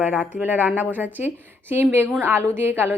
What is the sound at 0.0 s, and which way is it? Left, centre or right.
Speech, right.